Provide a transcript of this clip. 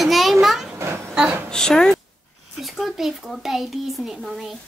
Name, Mum? Sure. It's got to be for a baby, isn't it, Mummy?